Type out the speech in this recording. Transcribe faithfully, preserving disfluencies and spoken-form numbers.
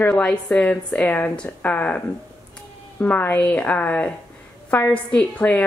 License and um, my uh, fire escape plan.